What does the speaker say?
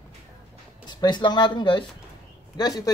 Splice lang natin guys. Guys, ito.